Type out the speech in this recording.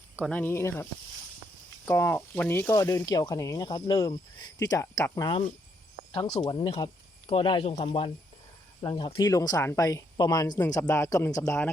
ก่อนหน้านี้นะครับ ก็วันนี้ก็เดินเกี่ยวแขนงนะครับ เริ่มที่จะกักน้ำ ทั้งสวนนะครับ ก็ได้2-3 วัน หลังจากที่ลงสารไปประมาณ 1 สัปดาห์เกือบ1สัปดาห์นะ